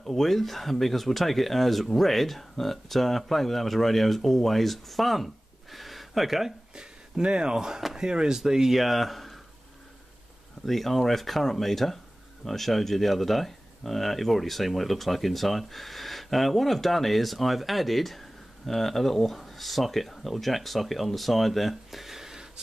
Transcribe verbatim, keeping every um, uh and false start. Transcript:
With, because we'll take it as read that uh, playing with amateur radio is always fun. Okay, now here is the uh, the R F current meter I showed you the other day. Uh, you've already seen what it looks like inside. Uh, what I've done is I've added uh, a little socket, a little jack socket on the side there.